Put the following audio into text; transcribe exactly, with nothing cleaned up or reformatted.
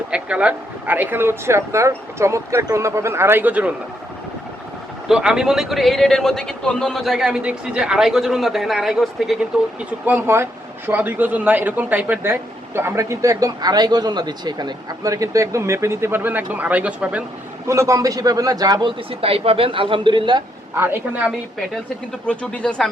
এক কালার। আর এখানে হচ্ছে আপনার চমৎকার একটা ওড়না পাবেন, আড়াই গজের ওড়না। তো আমি মনে করি এই রেটের মধ্যে কিন্তু অন্য অন্য জায়গায় আমি দেখছি যে আড়াই গজের ওড়না দেয় না, আড়াই গজ থেকে কিন্তু কিছু কম হয়, সোয়া দুই গজ ওড়না এরকম টাইপের দেয়। তো আমরা কিন্তু একদম আড়াই গজ ওড়না দিচ্ছি এখানে, আপনারা কিন্তু একদম মেপে নিতে পারবেন, একদম আড়াই গজ পাবেন, কোনো কম বেশি পাবেন না, যা বলতেছি তাই পাবেন আলহামদুলিল্লাহ। আর এখানে আমি প্যাটেলসের কিন্তু প্রচুর ডিজাইন।